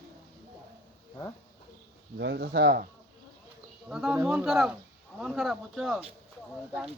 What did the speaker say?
হ্যাঁ জল চাচা। দাদা, আমার মন খারাপ, মন খারাপ, বুঝছো? গান।